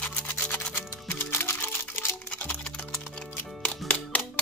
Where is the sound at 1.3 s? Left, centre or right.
Left.